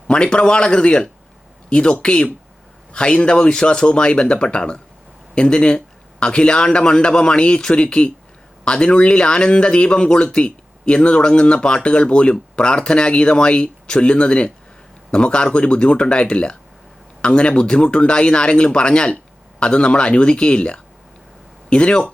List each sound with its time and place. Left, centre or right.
0.1 s speech: centre